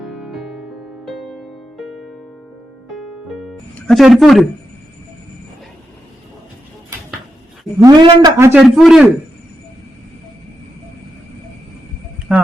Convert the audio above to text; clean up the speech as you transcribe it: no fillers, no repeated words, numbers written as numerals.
ആ ചെരുപ്പൂര് വീഴണ്ട, ആ ചെരുപ്പൂര്. ആ.